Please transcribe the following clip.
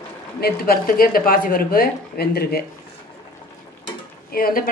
நெத்து பருத்துக்கு இந்த பாசி பருப்பு வெந்திருக்கு. இது வந்து.